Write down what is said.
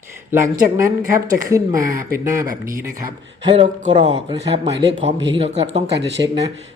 หลังจากนั้นครับจะขึ้นมาเป็นหน้าแบบนี้นะครับ ให้เรากรอกนะครับ หมายเลขพร้อมเพย์ที่เราต้องการจะเช็คนะ